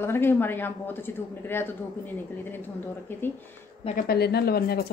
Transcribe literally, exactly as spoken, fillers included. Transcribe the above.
ना कि हमारे यहाँ बहुत अच्छी धूप निकली है, तो धूप ही नहीं निकली, इतनी धुंध हो रखी थी। मैं क्या पहले ना लवन्या को।